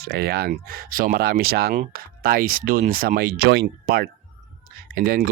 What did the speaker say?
Ayan. So marami siyang ties dun sa may joint part. And then